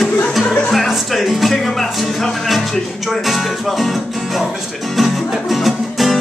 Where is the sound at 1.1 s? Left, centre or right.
Centre.